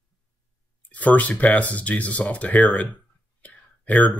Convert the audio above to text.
First, he passes Jesus off to Herod. Herod